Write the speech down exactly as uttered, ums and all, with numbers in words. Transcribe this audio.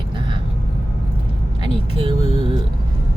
นะคะ อันนี้คือ